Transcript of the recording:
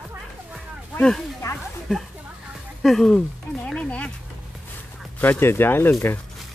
Đây nè, đây nè. Có chè trái luôn kìa.